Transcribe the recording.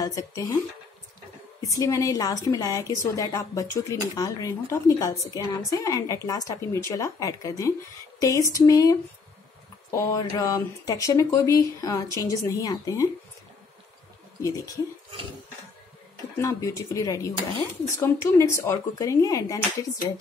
सकते हैं, इसलिए मैंने ये लास्ट में लाया कि सो that आप बच्चों के लिए निकाल रहे हो तो आप निकाल सकें आराम से। And at last आप ये मिर्च वाला ऐड कर दें। टेस्ट में और टेक्सचर में कोई भी चेंजेस नहीं आते हैं। ये देखिए कितना ब्यूटीफुली रेडी हुआ है। इसको हम 2 मिनट्स और कुक करेंगे and then it is ready.